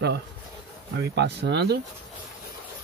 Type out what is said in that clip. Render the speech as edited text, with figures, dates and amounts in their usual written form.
Ó, vai vir passando.